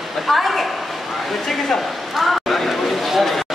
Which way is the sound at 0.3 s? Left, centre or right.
Centre.